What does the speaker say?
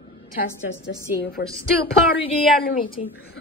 Test us to see if we're still part of the enemy team.